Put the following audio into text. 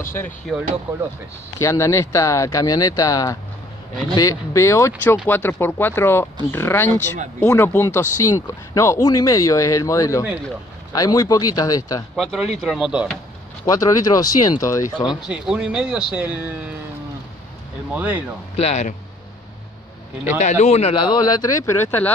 Sergio Loco López. Que anda en esta camioneta V8 4x4 Ranch 1.5. No, 1.5 es el modelo. 1.5. Hay muy poquitas de estas. 4 litros el motor. 4 litros 200, dijo. Sí, 1.5 es el modelo. Claro. Está el 1, la 2, la 3, pero esta es la